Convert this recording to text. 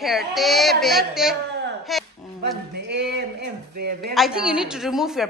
Hair te bag te. Hey. I think you need to remove your.